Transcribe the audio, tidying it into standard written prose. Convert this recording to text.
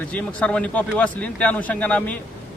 मग सर्वांनी कॉपी वाचली आणि त्या अनुषंगाने आम्ही.